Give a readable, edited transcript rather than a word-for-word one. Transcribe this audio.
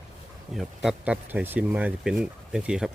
นี่ครับ ตัดใส่ซิมมาจะเป็นจังซี่ครับ